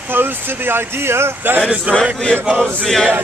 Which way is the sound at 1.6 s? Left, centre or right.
Centre.